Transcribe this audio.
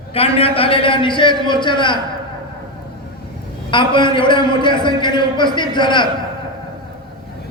काढण्यात आलेल्या निषेध मोर्चाला आपण एवढ्या मोठ्या संख्येने उपस्थित झालात.